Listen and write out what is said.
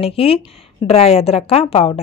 यानी कि ड्राई अदरक का पाउडर।